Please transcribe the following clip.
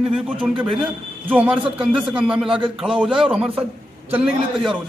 को चुन के भेजें जो हमारे साथ कंधे से कंधा मिला के खड़ा हो जाए और हमारे साथ चलने के लिए तैयार हो जाए।